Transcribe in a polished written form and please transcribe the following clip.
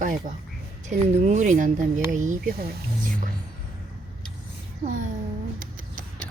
가까이 봐. 쟤는 눈물이 난다면 얘가 입이 헐어가지고. 아유.